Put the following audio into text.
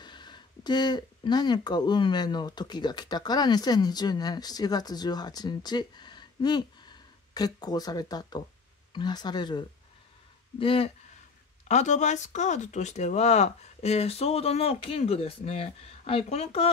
で、何か運命の時が来たから2020年7月18日に決行されたとみなされる。で、アドバイスカードとしては、ソードのキングですね。はい、このカ